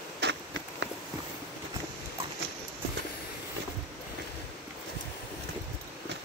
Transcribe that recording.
(no speech)